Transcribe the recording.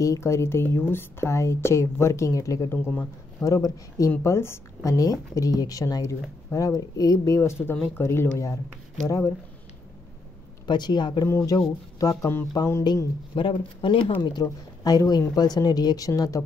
એ કઈ રીતે યુઝ થાય છે, વર્કિંગ એટલે કે ટૂંકમાં, બરાબર? ઇમ્પલ્સ અને રિએક્શન આવી રહ્યું, બરાબર? એ બે વસ્તુ તમે કરી લો યાર, બરાબર? પછી આગળ હું જઉં તો આ કમ્પાઉન્ડિંગ, બરાબર? અને હા મિત્રો, આ રહ્યું ઇમ્પલ્સ અને રિએક્શનના.